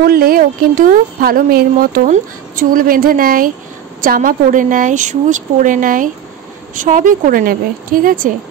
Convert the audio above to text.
বললে ও কিন্তু ভালো মেয়ের মতন চুল বেঁধে নেয়, জামা পরে নেয়, শুজ পরে নেয়, সবই করে নেবে, ঠিক আছে।